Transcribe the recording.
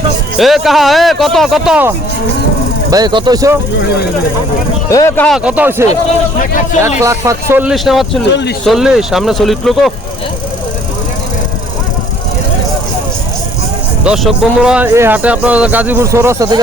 এ কাহা, এ কত কত ভাই, কত হইছে? এ কাহা, কত হইছে? 1,45,000 না 45? 40। সামনে সলিড লোক। দর্শক বন্ধুরা, এই হাটে আপনারা গাজীপুর চৌরাস্তা থেকে।